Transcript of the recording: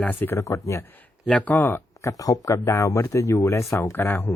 ราศีกรกฎเนี่ยแล้วก็กระทบกับดาวมฤตยูและเสาร์กับราหู